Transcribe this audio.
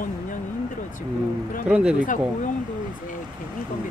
운영이 힘들어지고 그런 데도 교사 있고. 고용도 이제 이렇게 인건비.